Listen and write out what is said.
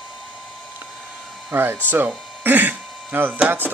Alright, so now that that's